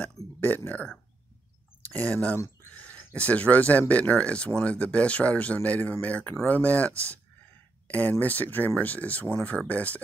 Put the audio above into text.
Bittner. And it says, Rosanne Bittner is one of the best writers of Native American romance, and Mystic Dreamers is one of her best